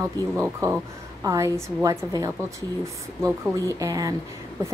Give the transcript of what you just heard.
Help you localize what's available to you locally and